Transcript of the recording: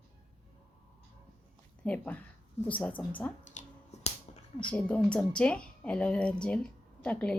हे पहा, दुसरा चमचा, असे 2 चमचे aloe vera gel टाकलेले.